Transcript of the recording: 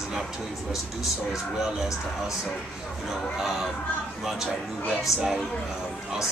An opportunity for us to do so, as well as to also, launch our new website, also.